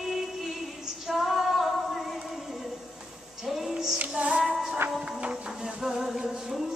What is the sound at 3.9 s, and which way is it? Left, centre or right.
Music, right.